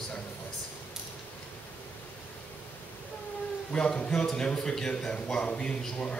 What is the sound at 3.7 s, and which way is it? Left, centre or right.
A man's voice, centre.